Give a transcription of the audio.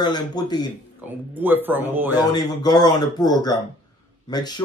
Dem put in. Come go from boy. Don't even go around the program. Make sure.